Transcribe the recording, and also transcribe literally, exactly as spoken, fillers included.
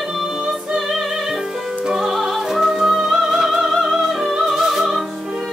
ます。